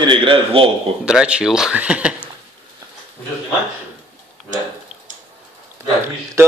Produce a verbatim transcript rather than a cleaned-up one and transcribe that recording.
Играет в лолку. Дрочил. Вы что, снимаешь, что ли? Бля. Бля, Миш.